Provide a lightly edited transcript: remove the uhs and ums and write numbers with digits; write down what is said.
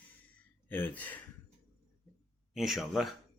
Evet. İnşallah.